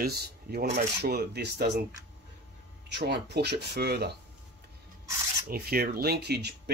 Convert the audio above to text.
You want to make sure that this doesn't try and push it further. If your linkage